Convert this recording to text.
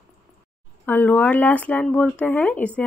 Lower lash line बोलते हैं। इसे।